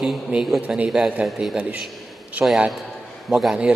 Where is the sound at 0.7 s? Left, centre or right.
Centre.